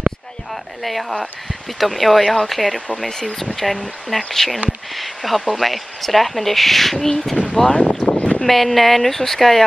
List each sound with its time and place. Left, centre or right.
0.8 s speech: centre
3.0 s speech: centre
7.5 s speech: centre
8.0 s a sound: left
8.4 s speech: centre